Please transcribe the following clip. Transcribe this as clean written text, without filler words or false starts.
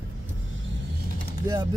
بیا.